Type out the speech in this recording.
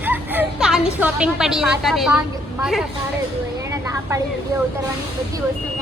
તો આની શોપિંગ પડી કરેલી. માથા ભારે જ હોય. એણે ના પાડી વિડીયો ઉતારવાની બધી વસ્તુ.